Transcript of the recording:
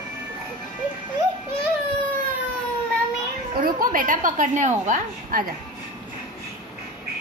रुको बेटा, पकड़ने होगा, आजा।